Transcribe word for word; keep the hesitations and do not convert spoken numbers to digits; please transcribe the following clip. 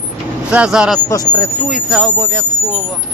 Це зараз пошприцується обов'язково.